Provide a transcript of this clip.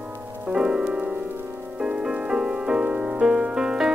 (no speech)